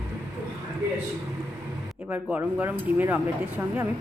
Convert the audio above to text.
এবার গরম গরম ডিমের অমলেটের সঙ্গে আমি